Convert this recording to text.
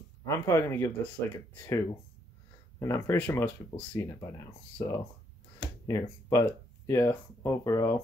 I'm probably going to give this like a 2. And I'm pretty sure most people have seen it by now. So, here. But, yeah, overall.